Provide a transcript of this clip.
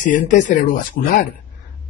Accidente cerebrovascular.